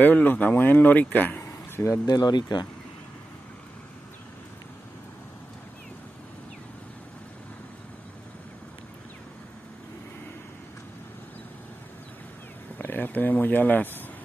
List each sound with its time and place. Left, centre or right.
0.0 s speech: left
1.4 s a sound: left
2.0 s speech: left
12.7 s speech: left